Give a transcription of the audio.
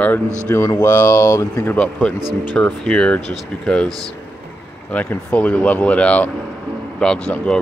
Garden's doing well. I've been thinking about putting some turf here just because then I can fully level it out. Dogs don't go.